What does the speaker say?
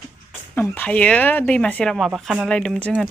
ओमफ्रायो दैमा सेराव माबा खाना लायदोंमोन जोङो।